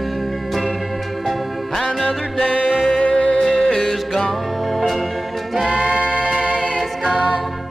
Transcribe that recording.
Another day is gone. Day is gone.